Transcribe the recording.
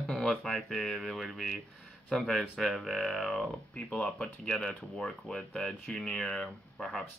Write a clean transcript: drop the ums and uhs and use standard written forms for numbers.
Most likely there would be sometimes the people are put together to work with junior, perhaps.